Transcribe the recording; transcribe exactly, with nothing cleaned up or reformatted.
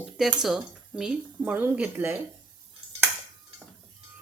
त्याचं मी मळून घेतलं आहे.